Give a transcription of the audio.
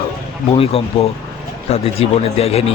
ভূমিকম্প তাদের জীবনে দেখেনি।